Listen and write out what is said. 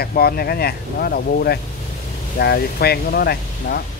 Carbon nha cả nhà. Nó đầu bu đây và phen của nó đây. Đó.